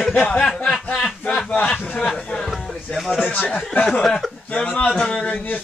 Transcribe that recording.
Fermate. Fermate. Fermate perché.